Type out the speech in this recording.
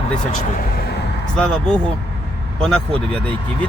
10 штук. Слава Богу, понаходив я деякі.